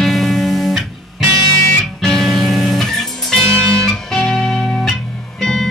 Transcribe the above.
(no speech)